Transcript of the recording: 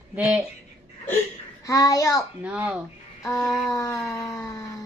De. Hayop. No. Ah.